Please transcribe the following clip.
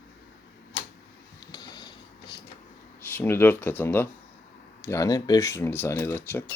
Şimdi 4 katında, yani 500 milisaniyede açacak.